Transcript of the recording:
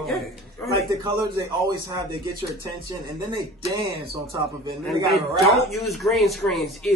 Like the colors they always have, they get your attention, and then they dance on top of it. And they don't use green screens either.